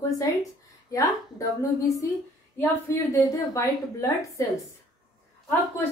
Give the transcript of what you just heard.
Leukocytes या WBC या फिर दे दे white blood cells. अब।